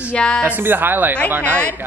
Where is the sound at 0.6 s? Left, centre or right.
Right.